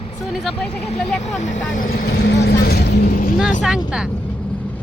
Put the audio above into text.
सोनीचा पैसे घेतला लेकरांना काढून न सांगता.